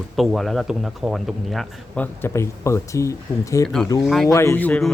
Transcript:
ตัวแล้วล่ะตรงนครตรงเนี้ยว่าจะไปเปิดที่กรุงเทพอยู่ด้วย ใช่ค่ะดูอยู่ ใช่ไหม